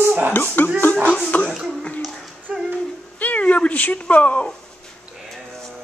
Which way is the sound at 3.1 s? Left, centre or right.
Left.